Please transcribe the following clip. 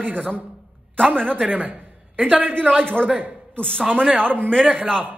की कसम दम है ना तेरे में, इंटरनेट की लड़ाई छोड़ दे, तू सामने और मेरे खिलाफ।